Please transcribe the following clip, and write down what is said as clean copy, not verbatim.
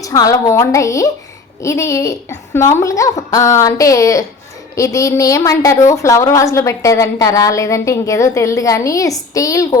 చాలా బాగున్నాయి. ఇది మామూలుగా అంటే ఇది ఏమంటారు, ఫ్లవర్ వాజ్లో పెట్టేదంటారా లేదంటే ఇంకేదో తెలియదు కానీ స్టీల్.